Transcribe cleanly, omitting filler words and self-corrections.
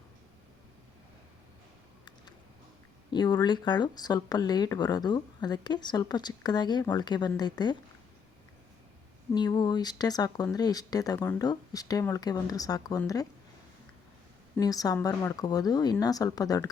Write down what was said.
ಈ ಹುರುಳಿಕಾಳು ಸ್ವಲ್ಪ ಲೇಟ್ ಬರೋದು, ಅದಕ್ಕೆ ಸ್ವಲ್ಪ ಚಿಕ್ಕದಾಗೆ ಮೊಳಕೆ ಬಂದೈತೆ. ನೀವು ಇಷ್ಟೇ ಸಾಕು ಅಂದರೆ ಇಷ್ಟೇ ತಗೊಂಡು ಇಷ್ಟೇ ಮೊಳಕೆ ಬಂದರೂ ಸಾಕು ಅಂದರೆ ನೀವು ಸಾಂಬಾರು ಮಾಡ್ಕೋಬೋದು. ಇನ್ನೂ ಸ್ವಲ್ಪ ದೊಡ್ಡ.